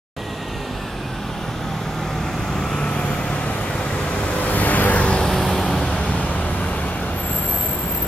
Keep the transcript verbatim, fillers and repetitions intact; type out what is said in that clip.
(no speech)